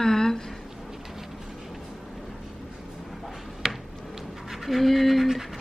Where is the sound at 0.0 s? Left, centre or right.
Centre.